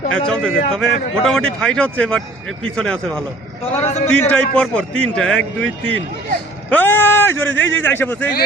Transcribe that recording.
হ্যাঁ, চলতেছে, তবে মোটামুটি ফাইট হচ্ছে, বাট পিছনে আছে ভালো। তিনটাই পর পর তিনটা, 1 2 3। এই জোরে, এই যে আইসা বসে, এই যে।